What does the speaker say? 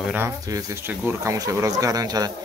Dobra, tu jest jeszcze górka, muszę rozgarnąć, ale